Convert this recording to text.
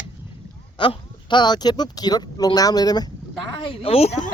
เอ้า ถ้าเราเช็ดปุ๊บขี่รถลงน้ำเลยได้ไหม ได้พี่ โอ้ ได้